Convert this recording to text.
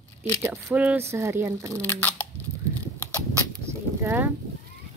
Tidak full seharian penuh, sehingga.